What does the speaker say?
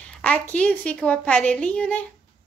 Aqui fica o aparelhinho, né?